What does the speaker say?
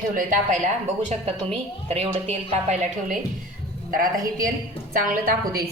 ठेवलंय तापायला, बघू शकता तुम्ही. तर एवढं तेल तापायला ठेवलंय. तर आता हे तेल चांगलं तापू द्यायचं.